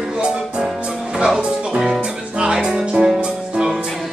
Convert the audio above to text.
Of his nose, the wink of his eye, and the twinkle of his toes.